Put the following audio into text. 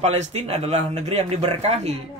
Palestina adalah negeri yang diberkahi.